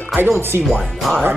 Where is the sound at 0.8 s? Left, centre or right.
Centre.